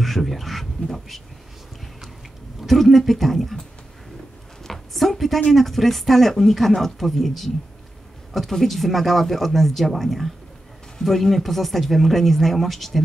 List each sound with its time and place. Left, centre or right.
0.0 s speech: centre
2.6 s speech: centre
4.6 s a sound: centre
5.5 s speech: centre